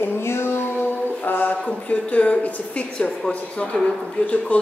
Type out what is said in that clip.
A new computer, it's a picture of course, it's not a real computer, called